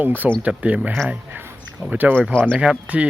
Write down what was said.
องค์ทรงจัดเตรียมไว้ให้ ขอพระเจ้าอวยพรนะครับที่